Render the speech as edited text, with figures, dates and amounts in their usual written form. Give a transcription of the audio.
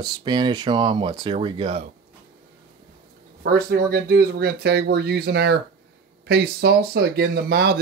Spanish omelets. Here we go. First thing we're going to do is we're going to tell you we're using our Pace salsa. Again, the mild.